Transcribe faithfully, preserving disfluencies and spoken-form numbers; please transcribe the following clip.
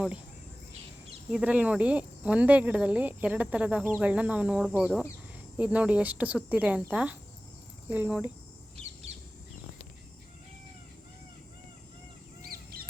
ನೋಡಿ, ಇದರಲ್ಲಿ ನೋಡಿ ಒಂದೇ ಗಿಡದಲ್ಲಿ ಎರಡು ಥರದ ಹೂಗಳನ್ನ ನಾವು ನೋಡ್ಬೋದು. ಇದು ನೋಡಿ ಎಷ್ಟು ಸುತ್ತಿದೆ ಅಂತ ಇಲ್ಲಿ ನೋಡಿ.